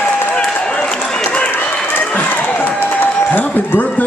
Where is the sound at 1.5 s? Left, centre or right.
Left.